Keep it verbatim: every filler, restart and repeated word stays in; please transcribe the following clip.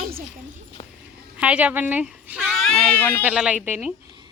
Hi చెప్పండి. ఇదిగోండి పిల్లలు అయితేని.